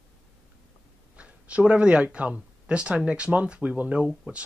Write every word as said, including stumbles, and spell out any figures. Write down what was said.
So whatever the outcome, this time next month we will know what